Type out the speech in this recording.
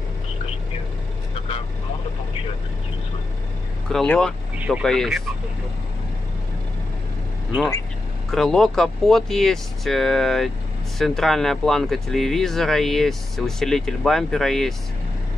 Скажите, такая морда получается, интересует. Крыло только есть. Но крыло, капот есть, центральная планка телевизора есть, усилитель бампера есть.